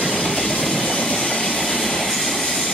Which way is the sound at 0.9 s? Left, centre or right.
Left.